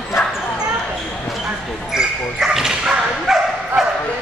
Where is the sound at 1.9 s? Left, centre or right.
Centre.